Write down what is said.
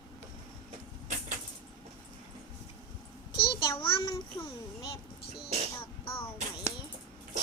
ที่แต่ว่ามันคือแบบที่ต่อไว้